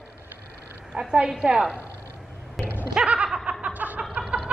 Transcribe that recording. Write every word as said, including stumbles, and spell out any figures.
That's how you tell.